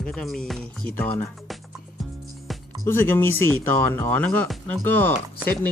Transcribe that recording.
ก็จะมีกี่ตอนนะ รู้สึกจะมี 4 ตอน อ๋อ นั่นก็เซตหนึ่ง